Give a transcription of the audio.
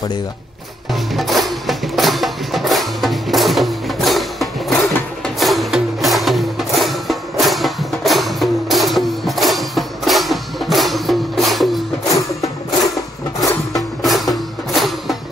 पड़ेगा।